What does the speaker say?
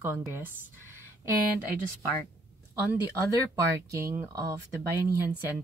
Congress, and I just parked on the other parking of the Bayanihan Center.